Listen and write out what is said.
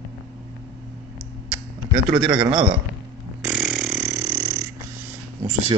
Al final tú le tiras granada. Un suicidio.